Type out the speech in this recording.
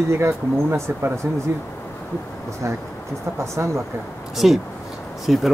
Llega como una separación, decir, o sea, ¿qué está pasando acá? Sí, sí, pero.